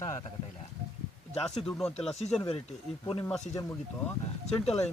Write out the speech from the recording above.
ತಗೋತಾ ಇಲ್ಲ. ಜಾಸ್ತಿ ದುಡ್ಡು ಅಂತಿಲ್ಲ, ಸೀಸನ್ ವೆರೈಟಿ. ಈಗ ಪೂರ್ಣಿಮಾ ಸೀಸನ್ ಮುಗೀತು, ಸೆಂಟೆಲ್ಲ.